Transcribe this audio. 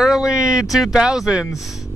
Early 2000s.